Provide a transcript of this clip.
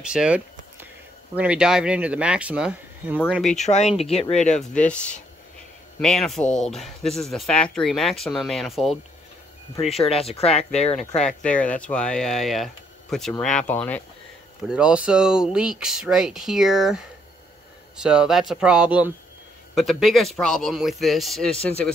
Episode, we're going to be diving into the Maxima, and we're going to be trying to get rid of this manifold. This is the factory Maxima manifold. I'm pretty sure it has a crack there and a crack there. That's why I put some wrap on it. But it also leaks right here, so that's a problem. But the biggest problem with this is since it was